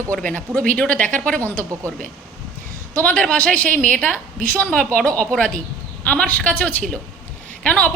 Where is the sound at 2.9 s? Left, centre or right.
Left.